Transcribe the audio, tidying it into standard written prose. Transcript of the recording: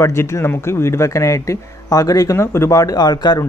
ബഡ്ജറ്റിൽ നമുക്ക് വീട് വെക്കാനായിട്ട് ആഗ്രഹിക്കുന്ന ഒരുപാട് ആൾക്കാരുണ്ട്.